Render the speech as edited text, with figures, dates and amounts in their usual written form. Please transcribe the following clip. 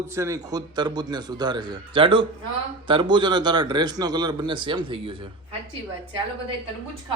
છે ને ઈ ખુદ તરબૂચને સુધારે છે. જાડુ, તરબૂચ અને તારા ડ્રેસનો કલર બંને સેમ થઈ ગયો છે. સાચી વાત છે. હાલો બધા તરબૂચ.